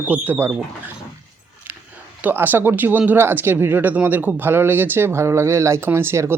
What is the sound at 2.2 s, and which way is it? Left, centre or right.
Speech, right.